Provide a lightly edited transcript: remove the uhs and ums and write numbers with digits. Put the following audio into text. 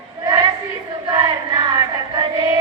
ರಕ್ಷಿಸು ಕರ್ನಾಟಕ.